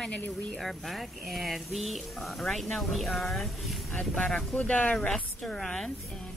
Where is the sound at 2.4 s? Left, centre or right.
Centre.